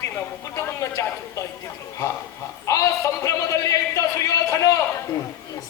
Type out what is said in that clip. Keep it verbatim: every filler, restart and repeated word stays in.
ಮುಕುಟವನ್ನ ಚಾಚುತ್ತಾ ಇದ್ದಿದ್ರು. ಹಾ ಹಾ ಆ ಸಂಭ್ರಮದಲ್ಲಿಯೇ ಇದ್ದ ಸುಯೋಧನ.